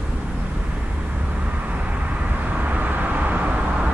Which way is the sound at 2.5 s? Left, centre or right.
Right.